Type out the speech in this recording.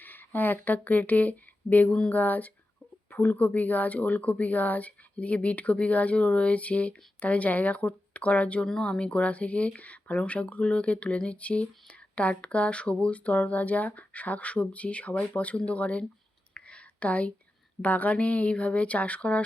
হ্যাঁ, একটা ক্রেটে বেগুন গাছ, ফুলকপি গাছ, ওলকপি গাছ, এদিকে বিটকপি গাছও রয়েছে। তাদের জায়গা করার জন্য আমি গোড়া থেকে পালং শাকগুলোকে তুলে নিচ্ছি। টাটকা সবুজ তরতাজা শাক সবজি সবাই পছন্দ করেন, তাই বাগানে এইভাবে চাষ করার।